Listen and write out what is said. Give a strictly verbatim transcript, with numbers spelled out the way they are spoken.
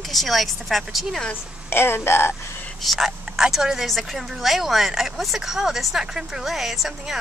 Because she likes the Frappuccinos. And uh, I, I told her there's a creme brulee one. I, what's it called? It's not creme brulee. It's something else.